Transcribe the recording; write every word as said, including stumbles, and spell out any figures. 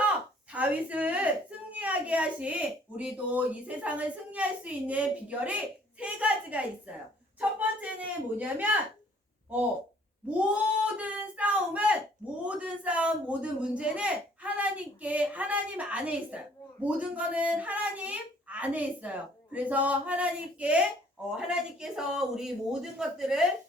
다윗을 승리하게 하신 우리도 이 세상을 승리할 수 있는 비결이 세 가지가 있어요. 첫 번째는 뭐냐면 어, 모든 싸움은 모든 싸움, 모든 문제는 하나님께 하나님 안에 있어요. 모든 거는 하나님 안에 있어요. 그래서 하나님께 어, 하나님께서 우리 모든 것들을.